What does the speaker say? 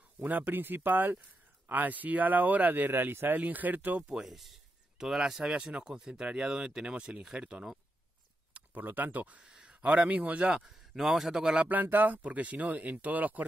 Una principal, así a la hora de realizar el injerto, pues toda la savia se nos concentraría donde tenemos el injerto, ¿no? Por lo tanto, ahora mismo ya no vamos a tocar la planta, porque si no, en todos los cortes